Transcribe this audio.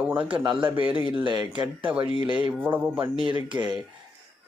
உனக்கு நல்ல பேரு இல்லை. கெட்ட வழியிலே இவ்வளவு பண்ணியிருக்கே.